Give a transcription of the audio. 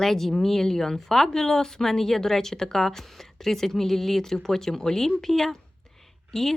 Lady Million Fabulous. У мене є, до речі, така 30 мл, потім Олімпія. І